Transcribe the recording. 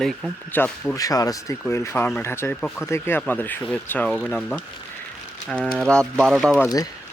আলাইকুম। চাঁদপুর শাহরাস্তি কোয়েল farm and হ্যাচারির পক্ষ থেকে আপনাদের শুভেচ্ছা ও অভিনন্দন। রাত 12টা বাজে।